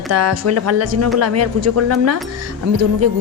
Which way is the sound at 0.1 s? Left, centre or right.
Right.